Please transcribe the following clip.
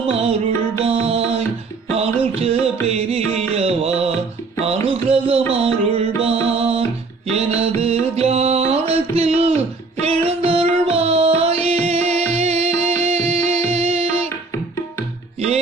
அருள்வாய். அனுஷ பெரியவா அனுகிரகம் அருள்வாய். எனது தியானத்தில் எழுந்தருள்வாயே.